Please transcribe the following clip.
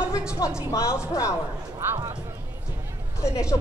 120 miles per hour. Wow. The initial